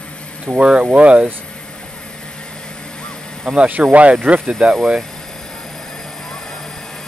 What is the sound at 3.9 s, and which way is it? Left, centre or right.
Speech, right.